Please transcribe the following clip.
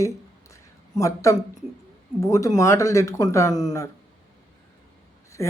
మొత్తం బూతు మాటలు తిట్టుకుంటా ఉన్నారు.